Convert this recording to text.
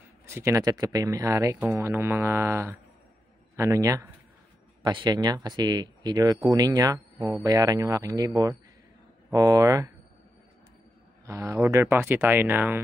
Kasi chinachat ko pa yung may-ari kung anong mga ano niya, pasya niya, kasi either kunin niya o bayaran yung aking labor or order pa kasi tayo ng